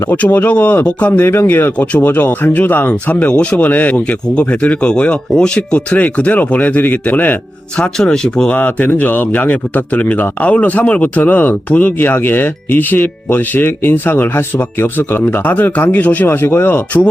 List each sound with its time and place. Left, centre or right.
0.3 s speech: left
1.2 s a man's voice: left
3.3 s speech: centre
3.6 s speech: left
7.8 s speech: centre
8.8 s speech: left
16.2 s a man's voice: left